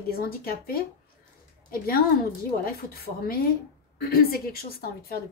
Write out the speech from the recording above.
Des handicapés, eh bien, on nous dit, voilà, il faut te former, c'est quelque chose que tu as envie de faire depuis.